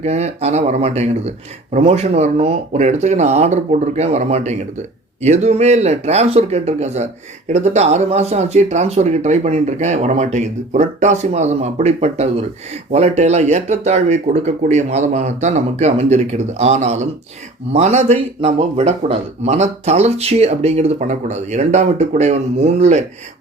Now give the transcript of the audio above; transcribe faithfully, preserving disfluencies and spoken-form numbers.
ஆனால் வரமாட்டேங்கிறது. ப்ரமோஷன் வரணும், ஒரு இடத்துக்கு நான் ஆர்டர் போட்டிருக்கேன், வரமாட்டேங்கிறது. எதுவுமே இல்லை. டிரான்ஸ்ஃபர் கேட்டிருக்கேன் சார், கிட்டத்தட்ட ஆறு மாதம் ஆச்சு, டிரான்ஸ்ஃபருக்கு ட்ரை பண்ணிட்டு இருக்கேன், வரமாட்டேங்குது. புரட்டாசி மாதம் அப்படிப்பட்ட ஒரு வாலட்டைலாக ஏற்றத்தாழ்வை கொடுக்கக்கூடிய மாதமாகத்தான் நமக்கு அமைஞ்சிருக்கிறது. ஆனாலும் மனதை நம்ம விடக்கூடாது, மனத்தளர்ச்சி அப்படிங்கிறது பண்ணக்கூடாது. இரண்டாம் வீட்டுக்குடையவன் மூணில்.